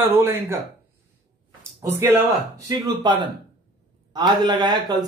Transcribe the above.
Role है इनका। उसके अलावा शीघ्र उत्पादन, आज लगाया कल।